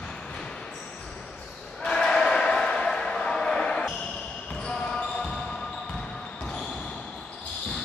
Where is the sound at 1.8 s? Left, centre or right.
Centre.